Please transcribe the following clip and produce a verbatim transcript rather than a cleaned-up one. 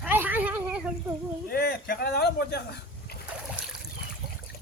हाय हाय हाय हाय. ए, खेकडा झाला मोठ्या.